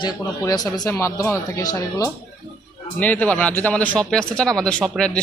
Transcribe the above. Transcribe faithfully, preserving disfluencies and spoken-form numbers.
যে কোনো কুরিয়ার সার্ভিসের মাধ্যমে আমাদের থেকে এই শাড়িগুলো নিয়ে নিতে পারবেন। আর যদি আমাদের শপে আসতে চান, আমাদের শপের অ্যাড্রেস।